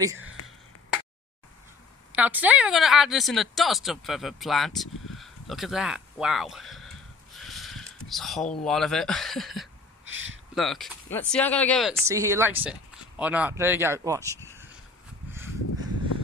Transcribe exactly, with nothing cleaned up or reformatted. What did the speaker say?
Now today we're gonna add this in the dust of pepper plant. Look at that. Wow. There's a whole lot of it. Look. Let's see, I'm gonna give it. See if he likes it or not. There you go. Watch.